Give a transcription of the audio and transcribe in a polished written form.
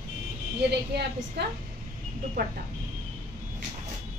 ये देखिए आप इसका दुपट्टा।